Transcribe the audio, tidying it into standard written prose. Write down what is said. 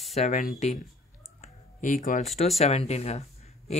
17 equals to 17 కదా.